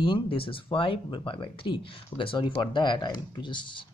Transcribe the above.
This is 5 by 3. Okay, sorry for that, I need to just